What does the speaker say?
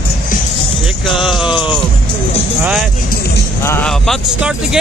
Sicko. All right. About to start the game.